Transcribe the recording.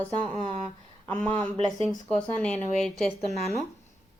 కోసం, అమ్మ బ్లెస్సింగ్స్ కోసం నేను వెయిట్ చేస్తున్నాను.